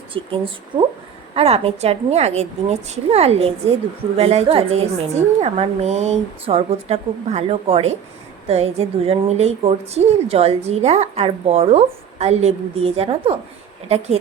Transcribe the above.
Chicken stew আর আমের চাটনি আগের দিনে ছিল। আর লেজে দুপুরবেলায় চলে এসেছি। আমার মেয়ে এই শরবতটা খুব ভালো করে, তো এই যে দুজন মিলেই করছি, জলজিরা আর বরফ আর লেবু দিয়ে, জানো তো এটা খেতে।